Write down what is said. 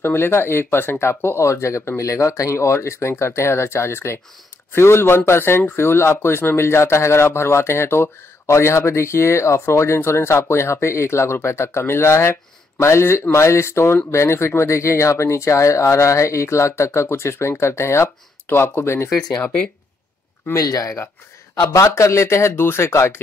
पे मिलेगा, 1% आपको और जगह पे मिलेगा कहीं और स्पेंड करते हैं अदर चार्जेस के लिए। फ्यूल 1% फ्यूल आपको इसमें मिल जाता है अगर आप भरवाते हैं तो। और यहाँ पे देखिए फ्रॉड इंश्योरेंस आपको यहाँ पे 1 लाख रुपए तक का मिल रहा है। माइलस्टोन बेनिफिट में देखिए यहाँ पे नीचे आ रहा है 1 लाख तक का कुछ स्पेंड करते हैं आप तो आपको बेनिफिट्स यहाँ पे मिल जाएगा। अब बात कर लेते हैं दूसरे कार्ड की।